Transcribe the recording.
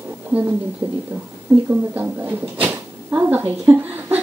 Ganun din siya dito. Hindi ko matanggal. Ah, okay.